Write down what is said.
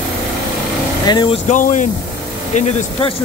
And it was going into this pressure